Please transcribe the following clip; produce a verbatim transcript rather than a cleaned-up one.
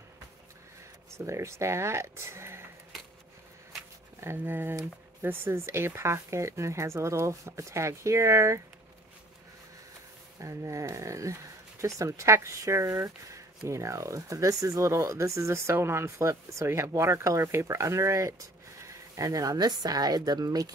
So there's that. And then this is a pocket and it has a little a tag here. And then just some texture. You know, this is a little, this is a sewn on flip. So you have watercolor paper under it. And then on this side, the making.